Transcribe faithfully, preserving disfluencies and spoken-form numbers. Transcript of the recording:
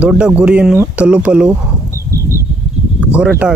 ದೊಡ್ಡ ಗುರಿಯನ್ನು ತಲುಪಲು ಹೊರಟಾಗ.